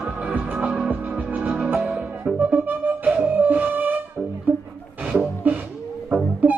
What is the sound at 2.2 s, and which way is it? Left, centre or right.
Music, right.